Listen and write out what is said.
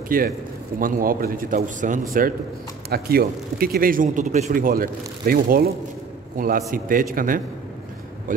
Aqui é o manual pra gente estar usando, certo? Aqui, ó, o que que vem junto do Pressure Roller? Vem o rolo com lá sintética, né? Olha.